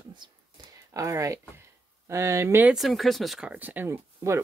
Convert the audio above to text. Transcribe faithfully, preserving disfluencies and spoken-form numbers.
All right. I made some Christmas cards, and what